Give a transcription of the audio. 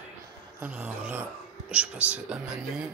Alors là, je passe à main nue.